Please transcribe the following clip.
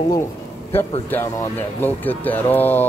A little pepper down on that. Look at that. Oh,